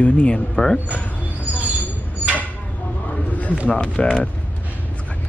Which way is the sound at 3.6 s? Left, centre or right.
Left.